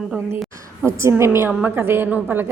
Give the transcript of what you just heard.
ఉంటుంది. వచ్చింది మీ అమ్మ కదే, నువ్వు.